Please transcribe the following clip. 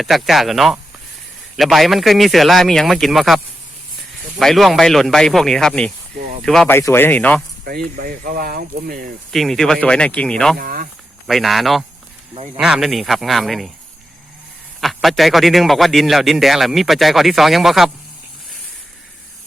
จากๆกันเนาะ แล้วใบมันเคยมีเสือลายมีหยังมากินบ่ครับ ใบร่วงใบหล่นใบพวกนี้ครับนี่ ถือว่าใบสวยนะนี่เนาะ ใบเขาว่าของผมนี่ กิ่งนี่ถือว่าสวยนะกิ่งนี่เนาะ หนา ใบหนาเนาะ ใบหนาง ามเลยนี่ครับงามเลยนี่อ่ะปัจจัยข้อที่หนึ่งบอกว่าดินแล้วดินแดงแล้วมีปัจจัยข้อที่สองยังบ่ครับ